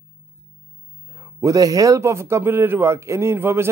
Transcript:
With the help of computer network, any information